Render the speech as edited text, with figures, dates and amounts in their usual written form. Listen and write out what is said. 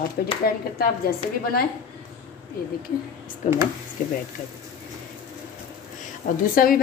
आप पे डिपेंड करता है आप जैसे भी बनाएं। ये देखिए इसको मैं इसके ऐड कर दूँ और दूसरा भी।